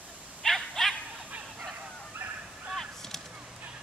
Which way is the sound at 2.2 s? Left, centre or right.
Right.